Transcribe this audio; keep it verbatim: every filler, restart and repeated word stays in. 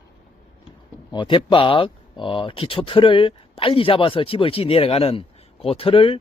어, 대박 어, 기초 틀을 빨리 잡아서 집을 지어 내려가는 그 틀을.